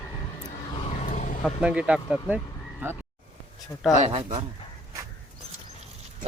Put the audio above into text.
हातनांगी टाकतात नाही? हा. छोटा. हाय हाय बरं.